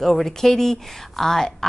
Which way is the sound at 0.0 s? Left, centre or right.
Centre.